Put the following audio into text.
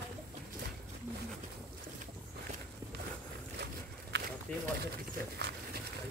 Save all the pictures.